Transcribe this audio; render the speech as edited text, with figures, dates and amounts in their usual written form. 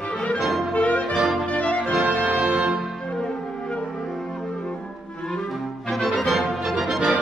(no speech)